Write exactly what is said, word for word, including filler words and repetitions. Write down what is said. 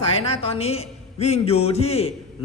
สัยนะตอนนี้วิ่งอยู่ที่